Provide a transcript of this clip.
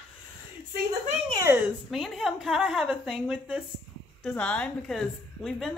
See, the thing is, me and him kind of have a thing with this design because we've been